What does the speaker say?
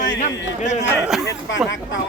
นำอีกเด้อ เฮ็ดบ้านฮักเต่า